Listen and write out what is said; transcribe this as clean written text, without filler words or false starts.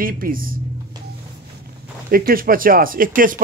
Piece 2150, 21।